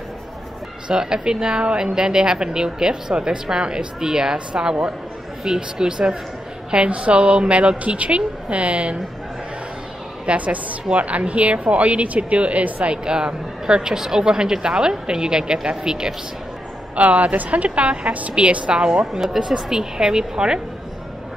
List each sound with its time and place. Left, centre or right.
0.8 s a woman's voice: centre
10.2 s a woman's voice: right
12.9 s speech: right
16.9 s a woman's voice: right; by 20.6 s centre